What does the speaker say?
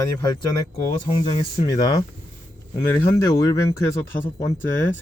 많이 발전했고 성장했습니다. 오늘 현대 오일뱅크에서 다섯 번째.